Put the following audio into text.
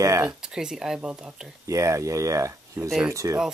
The crazy eyeball doctor. Yeah. He was there too. All